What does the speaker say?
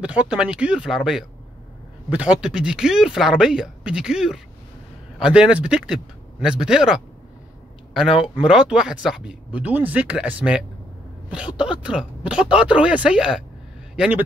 بتحط مانيكير في العربية، بتحط بيديكير في العربية، بيديكير. عندنا ناس بتكتب، ناس بتقرا. أنا مرات واحد صاحبي بدون ذكر أسماء بتحط قطرة، بتحط قطرة وهي سايقه يعني.